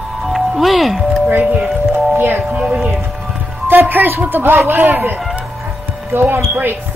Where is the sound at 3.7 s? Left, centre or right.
Right.